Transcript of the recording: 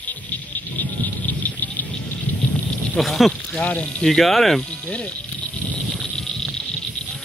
Got him. You got him. You did it.